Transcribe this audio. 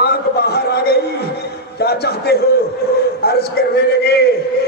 आंख बाहर आ गई। क्या चाहते हो? अर्ज करने लगे।